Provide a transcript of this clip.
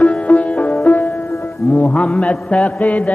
Muhammed Teki'de.